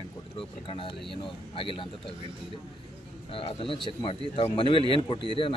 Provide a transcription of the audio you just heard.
ಕೊಟ್ಟಿದ್ರು, ಪ್ರಕರಣ ಅಲ್ಲಿ ಏನೂ ಆಗಿಲ್ಲ ಅಂತ ತಾವು ಹೇಳ್ತಿದ್ರಿ. ಅದನ್ನು ಚೆಕ್ ಮಾಡ್ತೀವಿ. ತಾವು ಮನವಿಯಲ್ಲಿ ಏನು ಕೊಟ್ಟಿದ್ದೀರಿ?